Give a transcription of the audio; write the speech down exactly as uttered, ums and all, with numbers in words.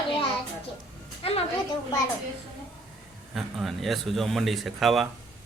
આમાં બધું પાડો. હા, અને યસુ જો મંડી છે ખાવા.